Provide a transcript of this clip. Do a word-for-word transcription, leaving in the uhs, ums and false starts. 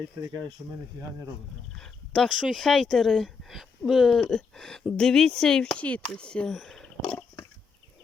Хейтери кажуть, що ми ніфіга не робимо. Так що й хейтери, е, дивіться і вчітеся.